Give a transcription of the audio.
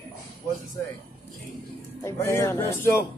What's it say? They Right here, Crystal.